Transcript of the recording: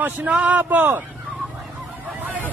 ماشینا آب برد.